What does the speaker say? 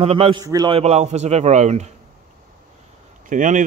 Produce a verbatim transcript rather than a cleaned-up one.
One of the most reliable Alfas I've ever owned. I think the only